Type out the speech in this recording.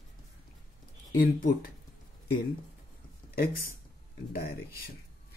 Input in x direction.